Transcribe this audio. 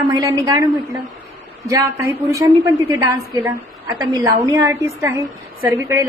महिलांनी गाणं म्हटलं, ज्या काही पुरुषांनी पण तिथे डान्स केला. आता मी लावणी आर्टिस्ट आहे, सर्वीकडे.